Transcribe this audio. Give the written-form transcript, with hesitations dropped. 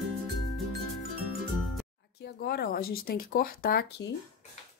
Aqui agora, ó, a gente tem que cortar aqui.